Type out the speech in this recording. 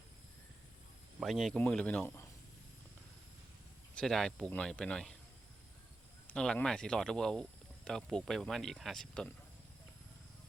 ใบใหญ่ก็มือเลยพี่น้อง เสียดายปลูกหน่อยไปหน่อย หลังๆมาสิรอดหรือบ่เอาแต่ปลูกไปประมาณอีก50ต้น